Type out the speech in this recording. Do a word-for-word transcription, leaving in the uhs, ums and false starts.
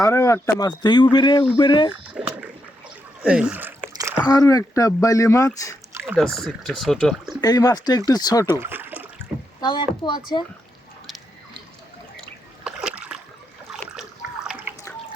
আরো একটা মাছ দেখি উপরে উপরে। এই আরো একটা বাইলে মাছ। এটা একটু ছোট। এই মাছটা একটু ছোট, তাও একটু আছে।